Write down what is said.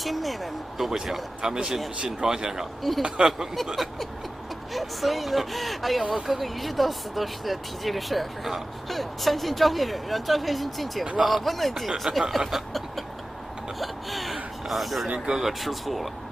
亲妹妹都不行，他们信庄先生。所以呢，哎呀，我哥哥一直到死都是在提这个事儿，说相信张先生，让张先生进去，我不能进去。啊，就是您哥哥吃醋了。